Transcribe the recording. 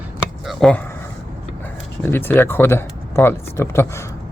О, дивіться, як ходить палець. Тобто.